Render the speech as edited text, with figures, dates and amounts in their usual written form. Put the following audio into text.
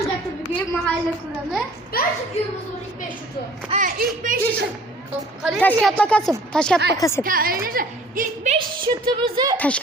Olacak tabii ki mahalle kuralı. Ben çekiyorum o zaman ilk 5 şutu. Ha, ilk 5 şut. Taş kağıt makas yap. Taş kağıt makas yap. Ya, öyle. İlk 5 şutumuzu Taş.